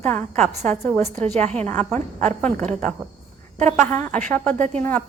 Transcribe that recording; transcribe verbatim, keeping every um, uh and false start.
कापसाचं वस्त्र जे आहे ना आपण अर्पण करत आहोत. तर पहा, अशा पद्धतीनं.